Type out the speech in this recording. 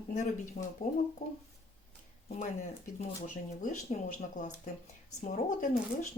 Не робіть мою помилку. У мене підморожені вишні, можна класти смородину, вишню.